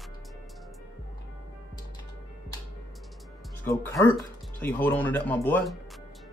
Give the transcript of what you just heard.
Let's go, Kirk. So you hold on to that, my boy.